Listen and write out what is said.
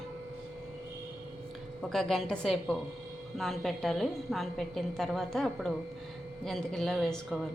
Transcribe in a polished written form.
ఒక గంట సేపు నానపెట్టాలి. నానపెట్టిన తర్వాత అప్పుడు జంతికల్లో వేసుకోవాలి.